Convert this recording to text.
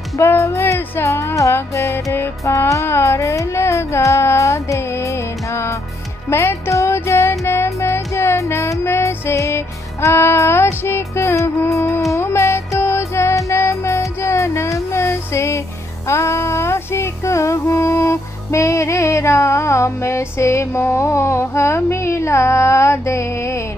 भव सागर पार लगा देना। मैं तो जन्म जन्म से आशिक हूँ, मैं तो जन्म जन्म से आशिक हूँ, मेरे राम से मोह मिला देना।